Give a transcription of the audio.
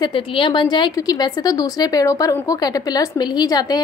तितलियां बन जाए, क्योंकि वैसे तो दूसरे पेड़ों पर उनको कैटरपिलर्स मिल ही जाते हैं।